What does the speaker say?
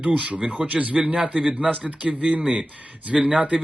Душу, Він хоче звільняти від наслідків війни, звільняти.